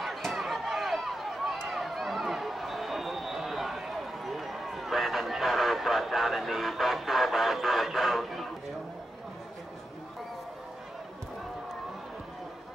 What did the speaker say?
Brandon Chatto brought down in the backfield by Joe Jones.